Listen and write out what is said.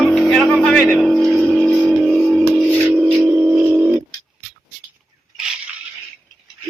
এরকম ভাবেই দেবেন।